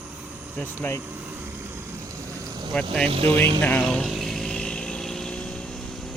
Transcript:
Just like what I'm doing now.